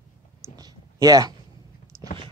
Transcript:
Yeah.